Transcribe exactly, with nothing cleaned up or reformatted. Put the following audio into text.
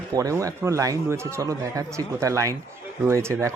পরেও এখনও লাইন রয়েছে। চলো দেখাচ্ছি কোথায় লাইন রয়েছে, দেখো।